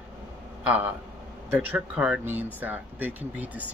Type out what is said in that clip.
The trick card means that they can be deceived.